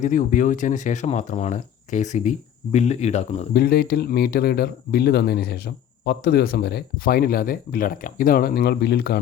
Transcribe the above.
വൈദ്യുതി ഉപയോഗിച്ചതിന് ശേഷം മാത്രമാണ് KSEB bill ഈടാക്കുന്നത്. ബിൽ ഡേറ്റിൽ meter reader bill തന്നതിന് ശേഷം 10 ദിവസം വരെ ഫൈനില്ലാതെ ബില്ലടയ്ക്കാം. ഇതാണ് നിങ്ങൾ ബില്ലിൽ കാണുന്ന.